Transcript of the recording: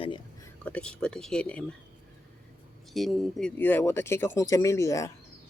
เนี่ยก็ตะคิ watercress เนี่ยเห็นไหม กินเหลือ watercress ก็คงจะไม่เหลือ